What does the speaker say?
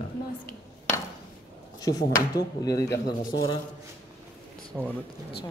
ماسكه. شوفوها أنتم، واللي يريد ياخذ لها صوره. صورت.